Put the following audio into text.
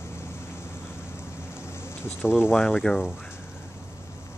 Just a little while ago.